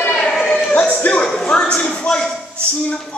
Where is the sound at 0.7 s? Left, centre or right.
Left.